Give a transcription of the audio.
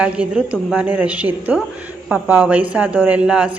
ಆಗಿದ್ರು ತುಂಬಾ ರಶ್ ಇತ್ತು. ಪಾಪ ವಯಸ್ಸಾದವರೆಲ್ಲ.